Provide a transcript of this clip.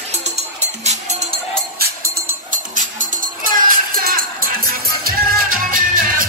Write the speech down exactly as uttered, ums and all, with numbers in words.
Massa, mas a bandeira não me leva.